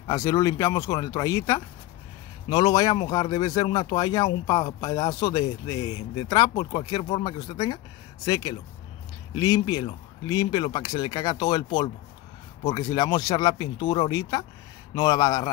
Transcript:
Así lo limpiamos con el toallita. No lo vaya a mojar, debe ser una toalla, un pedazo de trapo, cualquier forma que usted tenga, séquelo, límpielo, límpielo para que se le caiga todo el polvo. Porque si le vamos a echar la pintura ahorita, no la va a agarrar.